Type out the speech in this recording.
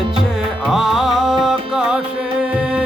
আকাশে।